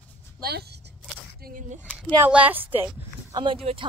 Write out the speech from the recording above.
Last thing in this. Now, last thing. I'm going to do a